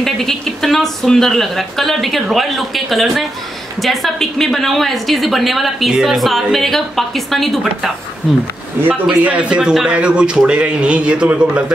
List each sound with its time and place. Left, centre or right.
0.0 s a woman's voice: centre
9.2 s speech: centre